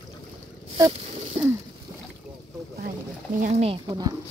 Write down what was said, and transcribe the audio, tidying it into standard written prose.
ອຶບ ໄປ ມີຫຍັງແດ່ພຸ້ນເນາະ.